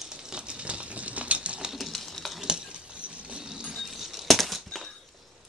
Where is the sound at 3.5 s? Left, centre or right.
Centre.